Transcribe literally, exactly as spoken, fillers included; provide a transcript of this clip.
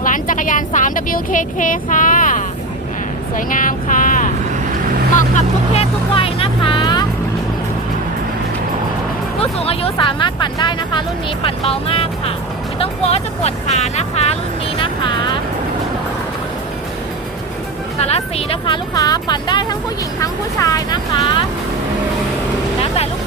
ร้านจักรยาน สาม ดับเบิลยู เค เค ค่ะ อ่าสวยงามค่ะ เหมาะกับทุกเพศทุกวัยนะคะ ผู้สูงอายุสามารถปั่นได้นะคะ รุ่นนี้ปั่นเบามากค่ะ ไม่ต้องกลัวว่าจะปวดขานะคะ รุ่นนี้นะคะ แต่ละสีนะคะ ลูกค้าปั่นได้ทั้งผู้หญิงทั้งผู้ชายนะคะ แล้วแต่ลูก